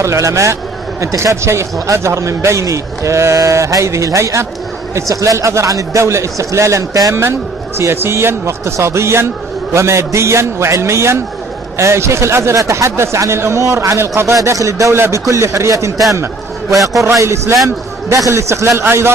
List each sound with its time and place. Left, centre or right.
0.0 s a man's voice: right
16.7 s a man's voice: centre
17.0 s a man's voice: right